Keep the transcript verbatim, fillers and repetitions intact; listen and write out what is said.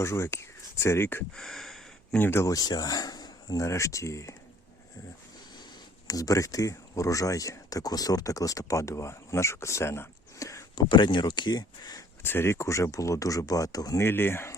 Покажу, як цей рік мені вдалося нарешті зберегти урожай такого сорту, як листопадова, вона ж Ксена. Попередні роки в цей рік вже було дуже багато гнилі.